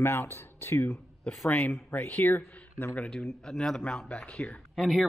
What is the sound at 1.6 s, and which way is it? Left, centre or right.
Speech, left.